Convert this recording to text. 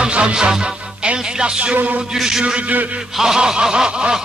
Zam zam. Enflasyonu düşürdü. Ha ha ha ha ha.